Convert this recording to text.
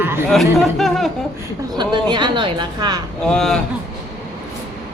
ตอนนี้อร่อยแล้วค่ะ เออ